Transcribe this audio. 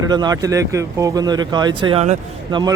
നാട്ടിലേക്ക് പോകുന്ന ഒരു കാഴ്ചയാണ് നമ്മൾ.